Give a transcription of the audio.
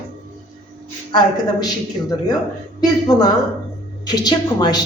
Arkada bu şekil duruyor. Biz buna keçe kumaş.